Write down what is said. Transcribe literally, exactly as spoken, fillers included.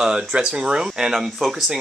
uh, dressing room, and I'm focusing